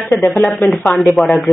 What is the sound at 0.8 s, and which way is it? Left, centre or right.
Speech, left.